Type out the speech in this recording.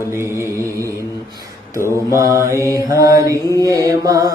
মলিন। তোমায় হারিয়ে মা।